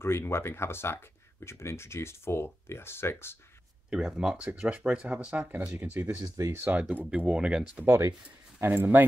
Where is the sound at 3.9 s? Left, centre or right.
Centre.